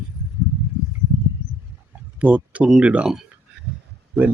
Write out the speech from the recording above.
Pothundi dam.